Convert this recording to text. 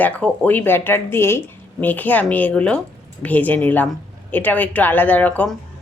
দেখো ওই ব্যাটার দিয়েই মেখে আমি এগুলো ভেজে নিলাম। এটাও একটু আলাদা রকম।